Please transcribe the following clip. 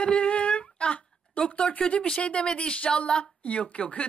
Ah, doktor kötü bir şey demedi inşallah. Yok yok.